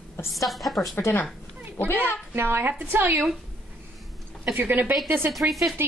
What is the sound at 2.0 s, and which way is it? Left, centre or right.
A woman's voice, right.